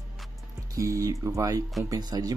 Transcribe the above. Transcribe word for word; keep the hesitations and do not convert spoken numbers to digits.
que vai compensar demais.